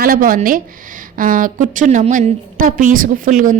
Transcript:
బాగుంది. కూర్చున్నాము, ఎంత పీస్ఫుల్గా.